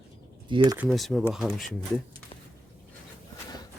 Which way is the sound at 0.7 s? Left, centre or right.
Centre.